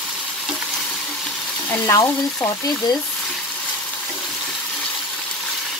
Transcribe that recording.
And now we'll saute this.